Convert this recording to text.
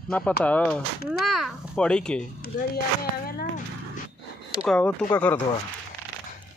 ना पता ह? ना। पढ़ी के। तू का करत हवा?